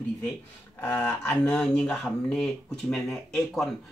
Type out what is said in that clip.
Privé. Ana ñi nga xam ne ku ci mel ne Akon.